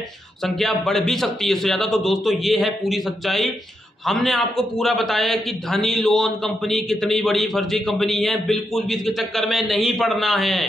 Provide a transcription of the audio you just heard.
संख्या बढ़ भी सकती है इससे ज्यादा। तो दोस्तों ये है पूरी सच्चाई। हमने आपको पूरा बताया कि धनी लोन कंपनी कितनी बड़ी फर्जी कंपनी है, बिल्कुल भी इसके चक्कर में नहीं पड़ना है।